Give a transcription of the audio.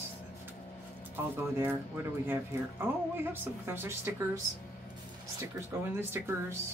I'll go there. What do we have here? Oh, we have some, those are stickers. Stickers go in the stickers.